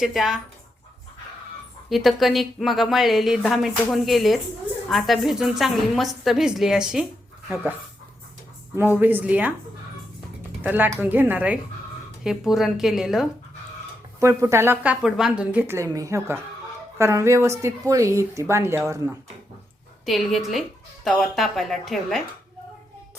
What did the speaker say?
त्या इथं कणिक मग मळलेली 10 मिनटं होऊन गेलेत. आता भिजून चांगली मस्त भिजली अशी, हो का, मऊ भिजली या. तर लाटून घेणार आहे. हे पुरण केलेलं पळपुटाला कापड बांधून घेतलंय मी, हो का, कारण व्यवस्थित पोळी येते बांधल्यावरनं. तेल घेतले, तवा तापायला ठेवलाय.